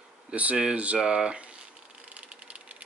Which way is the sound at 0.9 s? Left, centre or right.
Centre.